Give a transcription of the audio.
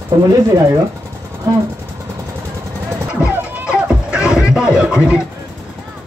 तो मुझे सिखाएगा? हाँ। Buy a cricket.